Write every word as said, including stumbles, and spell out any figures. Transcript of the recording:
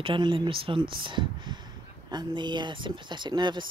Adrenaline response and the uh, sympathetic nervous.